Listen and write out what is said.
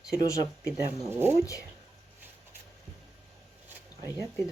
Сережа піде молоть, а я піду.